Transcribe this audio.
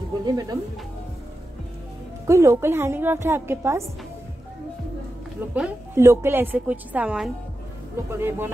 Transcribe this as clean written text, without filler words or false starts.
बोलिए मैडम। कोई local handicraft है आपके पास? लोकल? लोकल ऐसे कुछ सामान? लोकल ये।